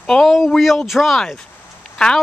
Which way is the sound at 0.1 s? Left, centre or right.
Centre.